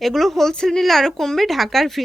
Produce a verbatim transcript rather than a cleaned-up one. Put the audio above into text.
এগুলো হোলসেল নিলে আরও কমবে। ঢাকার।